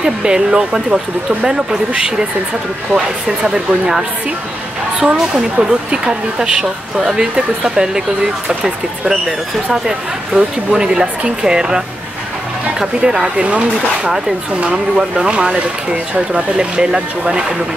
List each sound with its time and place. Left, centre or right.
0.0 s speech: centre
3.3 s speech: centre
5.0 s speech: centre